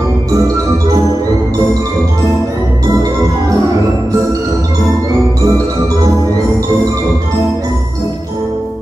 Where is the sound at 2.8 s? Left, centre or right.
Right.